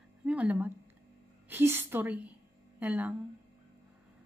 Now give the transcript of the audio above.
Ano yung alamat? History na lang.